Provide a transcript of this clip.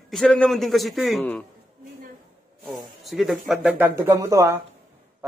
Isa lang naman din kasi ito eh. Oh, sige, dagdagan mo to ha.